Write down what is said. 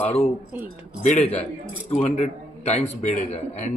আরও বেড়ে যায়, 200 টাইমস বেড়ে যায়। অ্যান্ড